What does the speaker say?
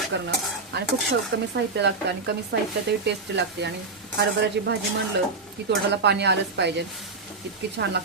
करणं आणि खूप कमी साहित्य लागतं आणि कमी साहित्यातही टेस्ट लागते. आणि हरभऱ्याची भाजी म्हणलं की तोंडाला पाणी आलंच पाहिजे, इतकी छान लागते.